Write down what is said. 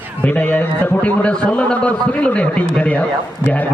Vinay supporting 16 number Sunil ने हटिंग करिया। जहां।